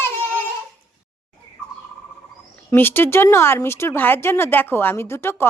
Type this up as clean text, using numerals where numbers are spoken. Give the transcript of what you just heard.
মিষ্টুর জন্য আর মিষ্টুর ভাইয়ের জন্য দেখো আমি দুটো।